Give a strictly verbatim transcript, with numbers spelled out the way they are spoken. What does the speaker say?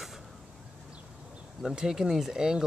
And I'm taking these angles.